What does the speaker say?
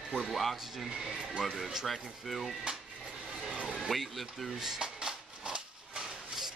Portable oxygen, whether track and field, weightlifters,